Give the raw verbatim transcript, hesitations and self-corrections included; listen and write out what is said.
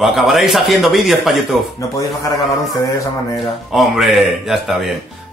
O acabaréis haciendo vídeos para YouTube. No podéis bajar a grabar un C D de esa manera. Hombre, ya está bien.